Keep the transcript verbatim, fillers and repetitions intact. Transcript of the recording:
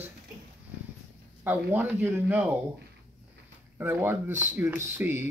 I wanted you to know, and I wanted you to see.